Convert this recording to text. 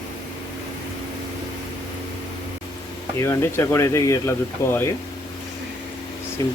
ఇవండి చకోడీ అయితే ఇట్లా చుట్టుకోవాలి.